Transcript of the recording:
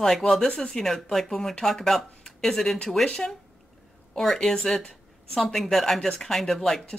Like, well, this is, like when we talk about, is it intuition or is it something that I'm just kind of like